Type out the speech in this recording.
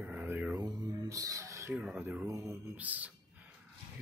Here are the rooms. Here are the rooms.